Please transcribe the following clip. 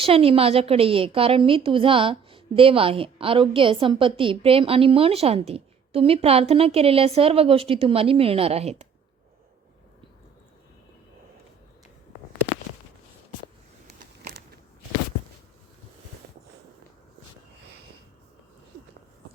क्षणी माझ्याकडे ये, कारण मी तुझा देव आहे. आरोग्य, संपत्ती, प्रेम आणि मन शांती. तुम्ही प्रार्थना केलेल्या सर्व गोष्टी तुम्हाला मिळणार आहेत.